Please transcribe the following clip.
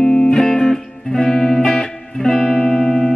(no speech)